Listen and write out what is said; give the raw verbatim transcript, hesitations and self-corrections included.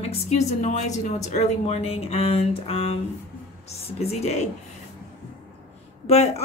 Excuse the noise, you know, it's early morning and um, it's a busy day. But